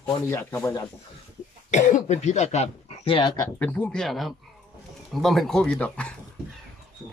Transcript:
ขออนุญาตครับอาจารย์ เป็นพิษอากาศแพ้อากาศเป็นภูมิแพ้นะครับ บ่เป็นโควิดดอก